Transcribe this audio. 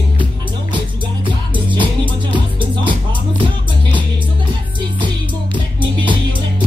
I know that you got a job, Miss Cheney, but your husband's heart problem's complicated. So the FCC won't let me be. Let